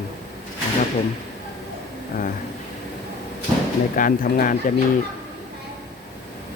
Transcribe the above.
นะครับผม ในการทำงานจะมี